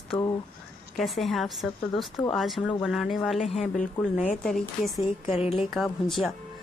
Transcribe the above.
तो कैसे हैं आप सब। तो दोस्तों आज हम लोग बनाने वाले हैं बिल्कुल नए तरीके से करेले का भुंजिया।